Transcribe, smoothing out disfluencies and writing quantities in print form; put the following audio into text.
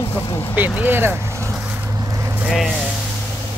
Côncavo, peneira.